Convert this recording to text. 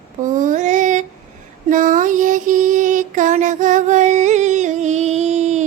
புர நாயகியே கனகவல்லி.